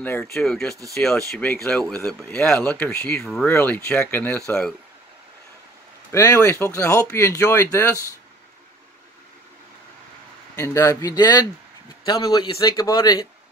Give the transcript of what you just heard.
There too, just to see how she makes out with it. But yeah, look at her. She's really checking this out. But anyways, folks, I hope you enjoyed this. And if you did, tell me what you think about it.